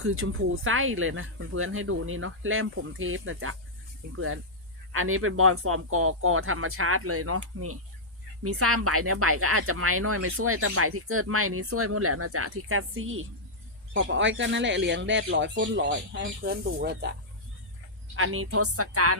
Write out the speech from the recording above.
คือชมพูไส้เลยนะเพื่อนๆให้ดูนี่เนาะแล่มผมเทปนะจ๊ะเพื่อนๆอันนี้เป็นบอนฟอร์มกอกอธรรมชาติเลยเนาะนี่ มีซ้ำใบเนี่ยใบก็อาจจะไม้น้อยไม่สวยแต่ใบที่เกิดไหม้นี้สวยหมดแล้วนะจ๊ะที่กัดซี่ พอป้าอ้อยก็นั่นแหละเลี้ยงแดดลอยฝนลอยให้เพื่อนดูแล้วจ้ะ อันนี้ทศกัณฐ์